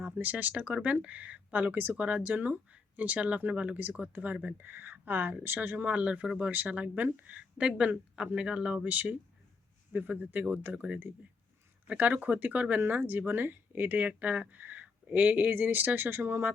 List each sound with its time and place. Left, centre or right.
0.0 s speech: right
2.0 s speech: right
5.5 s speech: right
6.5 s speech: right
8.4 s speech: right